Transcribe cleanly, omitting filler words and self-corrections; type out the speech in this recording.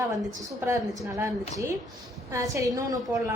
வந்துச்சு, சூப்பராக இருந்துச்சு, நல்லா இருந்துச்சு. சரி இன்னொன்று போடலாம்.